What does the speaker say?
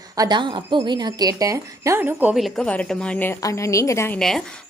அதான் அப்போவே நான் கேட்டேன் நானும் கோவிலுக்கு வரட்டுமான்னு. ஆனால் நீங்கள் தான் என்ன